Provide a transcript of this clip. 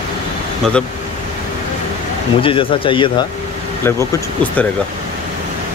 मतलब मुझे जैसा चाहिए था लगभग कुछ उस तरह का।